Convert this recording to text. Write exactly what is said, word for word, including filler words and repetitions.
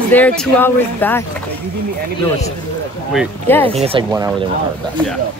They're two hours back. No, it's, wait. Yes. I think it's like one hour there, one hour back. Yeah.